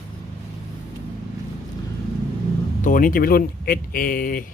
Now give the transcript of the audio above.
ตัวนี้จะเป็นรุ่น SA